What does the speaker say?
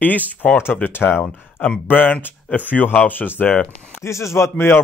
east part of the town and burnt a few houses there. This is what we are